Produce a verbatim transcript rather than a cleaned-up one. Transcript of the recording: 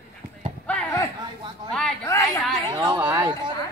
Vô rồi.